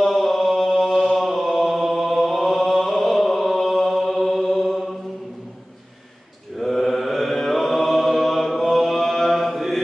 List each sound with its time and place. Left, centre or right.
0.0 s chant: centre
6.6 s mantra: centre